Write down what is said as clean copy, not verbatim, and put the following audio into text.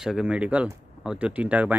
सक्यो मेडिकल। अब त्यो तिनवटाको।